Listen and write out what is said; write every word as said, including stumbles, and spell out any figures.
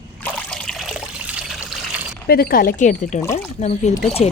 അപ്പോൾ ഇത് കലക്കി എടുത്തിട്ടുണ്ട്. നമുക്കിതിപ്പോൾ.